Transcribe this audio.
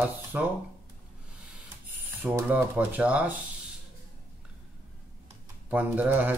700, 1650, 15।